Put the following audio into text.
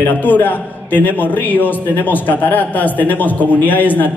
Literatura, tenemos ríos, tenemos cataratas, tenemos comunidades nativas.